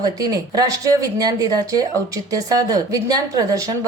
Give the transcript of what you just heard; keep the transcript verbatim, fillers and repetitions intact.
वतीने राष्ट्रीय विज्ञान दिनाचे औचित्य साधत विज्ञान प्रदर्शन.